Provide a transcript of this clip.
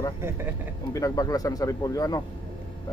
Yung pinagbaklasan sa repolyo, ano?